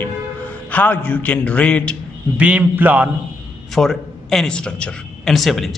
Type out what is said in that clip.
How you can read beam plan for any structure in civil engineering.